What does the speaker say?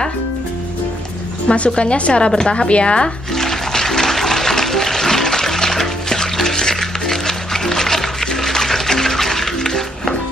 Masukkannya secara bertahap ya.